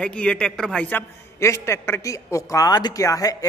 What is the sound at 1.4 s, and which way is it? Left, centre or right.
Speech, left.